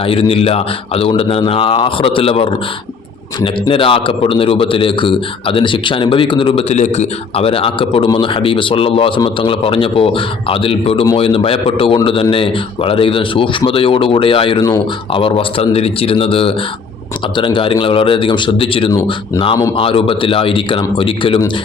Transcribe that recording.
ആയിരുന്നില്ല. അതുകൊണ്ട് തന്നെ ആഖിറത്തിൽ അവർ നഗ്നരാക്കപ്പെടുന്ന രൂപത്തിലേക്ക്, അതിന് ശിക്ഷ അനുഭവിക്കുന്ന രൂപത്തിലേക്ക് അവരെ ആക്കപ്പെടുമെന്ന് ഹബീബ് സ്വല്ലല്ലാഹു അലൈഹി വസല്ലം തങ്ങൾ പറഞ്ഞപ്പോൾ അതിൽ പെടുമോ എന്ന് ഭയപ്പെട്ടുകൊണ്ട് തന്നെ വളരെയധികം സൂക്ഷ്മതയോടുകൂടെയായിരുന്നു അവർ വസ്ത്രം ധരിച്ചിരുന്നത്. അത്തരം കാര്യങ്ങൾ വളരെയധികം ശ്രദ്ധിച്ചിരുന്നു. നാമും ആ രൂപത്തിലായിരിക്കണം. ഒരിക്കലും.